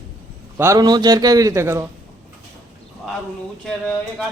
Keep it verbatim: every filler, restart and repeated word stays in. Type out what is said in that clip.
પારુનો ઉછેર કેવી રીતે કરો? પારુનો ઉછેર એક.